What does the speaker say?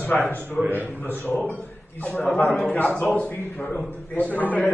War historisch immer so, ist aber ist noch viel, und das kann.